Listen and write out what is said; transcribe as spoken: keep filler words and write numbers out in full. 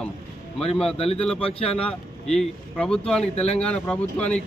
మరి మా దళితుల పక్షాన ఈ ప్రభుత్వానికి, తెలంగాణ ప్రభుత్వానికి.